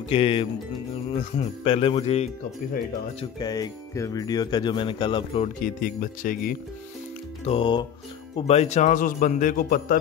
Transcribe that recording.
कि पहले मुझे कॉपीराइट आ चुका है एक वीडियो का जो मैंने कल अपलोड की थी एक बच्चे की, तो वो बाई चांस उस बंदे को पता।